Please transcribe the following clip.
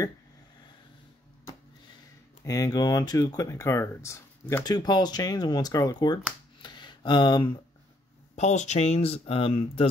And go on to equipment cards. We've got 2 Paul's Chains and 1 Scarlet Cord. Paul's Chains does